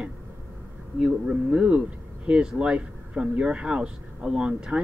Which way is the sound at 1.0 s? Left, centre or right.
Centre.